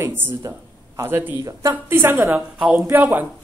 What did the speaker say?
知的。好，这是第一个。那第三个呢？好，我们不要管。